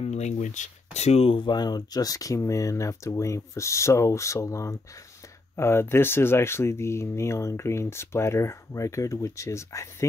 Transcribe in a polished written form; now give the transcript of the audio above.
Language 2 vinyl just came in after waiting for so long. This is actually the Neon Green Splatter record, which is, I think,